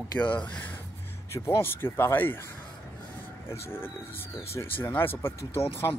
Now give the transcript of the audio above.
Donc, je pense que pareil, ces nanas, elles sont pas tout le temps en train.